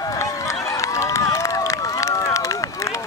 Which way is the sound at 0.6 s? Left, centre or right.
Left.